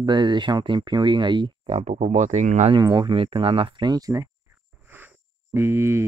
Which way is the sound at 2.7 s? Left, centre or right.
Right.